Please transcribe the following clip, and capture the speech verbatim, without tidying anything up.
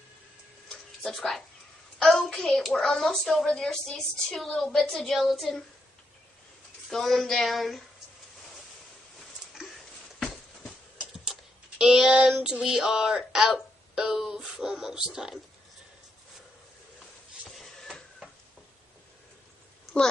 Subscribe. Okay, we're almost over. There's these two little bits of gelatin going down. And we are out of almost time.